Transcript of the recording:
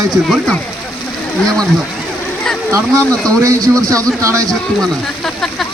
बरं का, नियमानुसार काढणार ना. 84 वर्ष अजून काढायचे आहेत तुम्हाला.